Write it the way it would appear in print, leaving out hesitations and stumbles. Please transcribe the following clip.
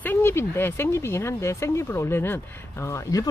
생잎이긴 한데 생잎을 원래는 일부러.